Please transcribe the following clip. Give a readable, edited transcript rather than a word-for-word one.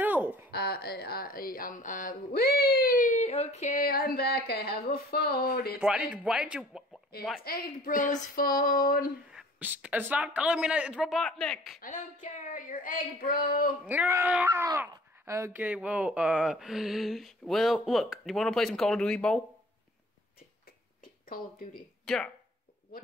No. Wee! Okay, I'm back. I have a phone. Why did you? It's Egg Bro's phone. Stop calling me that. It's Robotnik. I don't care. You're Egg Bro. No! Okay, well, look. You want to play some Call of Duty, Bo? Call of Duty. Yeah. What?